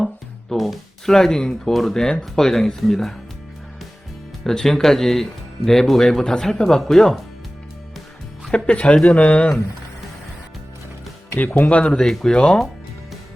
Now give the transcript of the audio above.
또 슬라이딩 도어로 된 붙박이장이 있습니다. 지금까지 내부 외부 다 살펴봤고요. 햇빛 잘 드는 이 공간으로 되어 있고요.